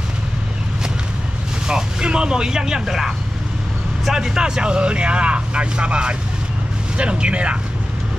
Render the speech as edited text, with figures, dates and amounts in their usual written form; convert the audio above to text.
哦，一模模一样样的啦，差一大小盒尔啦，来300来，这2斤的啦。